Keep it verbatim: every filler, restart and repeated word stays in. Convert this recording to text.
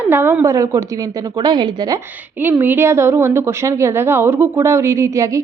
ನವೆಂಬರಲ್ಲಿ ಕೊಡ್ತೀವಿ ಅಂತಲೂ ಕೂಡ ಹೇಳಿದ್ದಾರೆ. ಇಲ್ಲಿ ಮೀಡಿಯಾದವರು ಒಂದು ಕ್ವಶನ್ ಕೇಳಿದಾಗ ಅವ್ರಿಗೂ ಕೂಡ ಅವ್ರು ಈ ರೀತಿಯಾಗಿ.